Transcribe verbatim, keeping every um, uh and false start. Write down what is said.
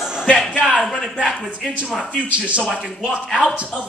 That guy running backwards into my future so I can walk out of